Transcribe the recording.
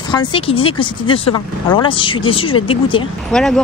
Français qui disaient que c'était décevant. Alors là, si je suis déçue, je vais être dégoûtée. Voilà.